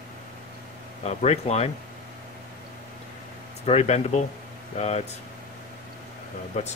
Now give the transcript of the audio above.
Brake line. It's very bendable, but